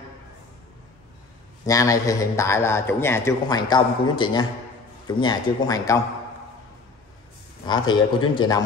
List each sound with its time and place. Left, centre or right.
1.7 s a man's voice: centre
7.6 s a man's voice: centre